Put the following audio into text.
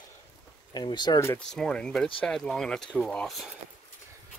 And we started it this morning, but it's had long enough to cool off.